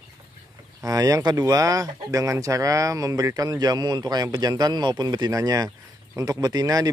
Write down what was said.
Nah, yang kedua dengan cara memberikan jamu untuk ayam pejantan maupun betinanya. Untuk betina.